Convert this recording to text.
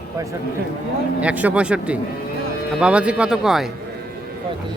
165। আর বাবাজি কত কয়?